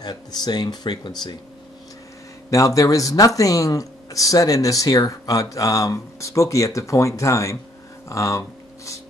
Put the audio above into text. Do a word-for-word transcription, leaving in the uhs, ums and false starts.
At the same frequency. Now there is nothing set in this here uh, um, Spooky at the point in time. Um,